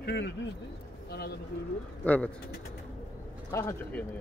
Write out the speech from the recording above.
Tüyünü düzdü. Kanadını kuyruğunu. Evet. Kalkacak yine.